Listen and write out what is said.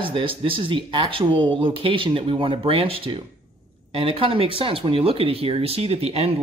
This is the actual location that we want to branch to. And it kind of makes sense when you look at it here. You see that the end